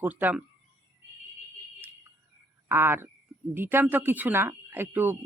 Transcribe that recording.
করতাম। আর দিতাম তো কিছু না, একটু।